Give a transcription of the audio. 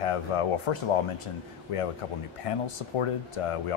Have, well, first of all, I mentioned we have a couple new panels supported. We